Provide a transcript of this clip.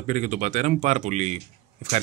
Πήρα για τον πατέρα μου, πάρα πολύ.